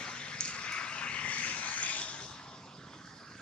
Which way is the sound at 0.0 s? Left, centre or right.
Left.